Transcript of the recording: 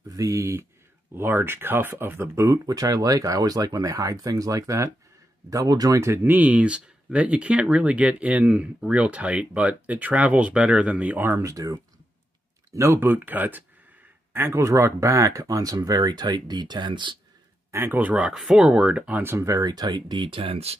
The large cuff of the boot, which I like. I always like when they hide things like that. Double jointed knees that you can't really get in real tight, but it travels better than the arms do. No boot cut. Ankles rock back on some very tight detents. Ankles rock forward on some very tight detents.